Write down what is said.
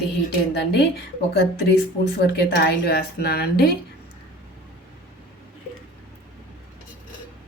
Heat అయిందండి. ఒక 3 spoons వరకు అయితే ఆయిల్ వేస్తున్నానండి.